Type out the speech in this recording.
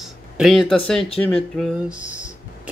30 centímetros.